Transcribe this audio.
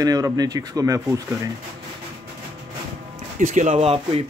और अपने चिक्स को महफूज करें। इसके अलावा आपको ये।